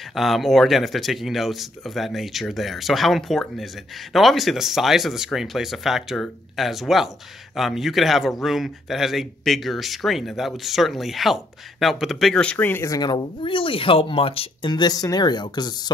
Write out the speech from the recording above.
Or again, if they're taking notes of that nature there. So how important is it? Now, obviously, the size of the screen plays a factor as well. You could have a room that has a bigger screen, and that would certainly help. Now, but the bigger screen isn't going to really help much in this scenario because it's so